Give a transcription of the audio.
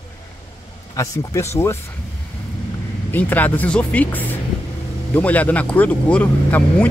As 5 pessoas. Entradas Isofix. Dê uma olhada na cor do couro, tá muito